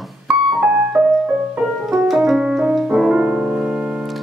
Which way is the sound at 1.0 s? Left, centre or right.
Centre.